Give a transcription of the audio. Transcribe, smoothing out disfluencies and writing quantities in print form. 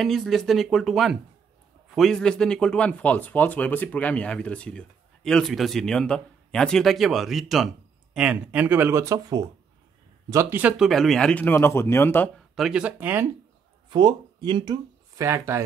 N is less than equal to 1, 4 is less than equal to 1, false। False भएपछि programme यहाँभित्र छिर्यो, एल्सभित्र छिर्ने हो नि त। यहाँ छिर्दा के भयो? रिटर्न एन, एनको भ्यालु कति छ? 4। जति छ त्यो भ्यालु यहाँ रिटर्न गर्न खोज्ने हो नि त। तर के छ? An 4 into fact आयो।